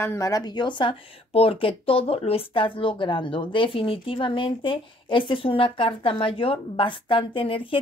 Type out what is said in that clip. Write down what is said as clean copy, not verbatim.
Maravillosa, porque todo lo estás logrando. Definitivamente, esta es una carta mayor bastante energética.